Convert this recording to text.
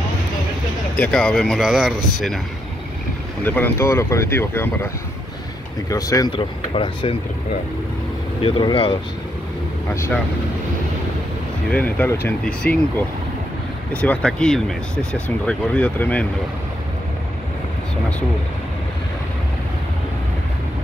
Y acá vemos la dársena, donde paran todos los colectivos que van para microcentro, para centro, y otros lados. Allá, si ven, está el 85. Ese va hasta Quilmes, ese hace un recorrido tremendo. Zona sur.